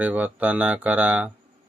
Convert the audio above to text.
পরিবর্তন করা।